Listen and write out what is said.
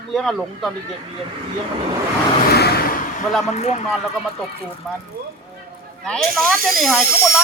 เลี้ยงอาหลงตอนเด็กๆเลี้ยงมัน เวลามันง่วงนอนเราก็มาตบตูดมัน ไหนนอนจะนี่หายเขาบนนอน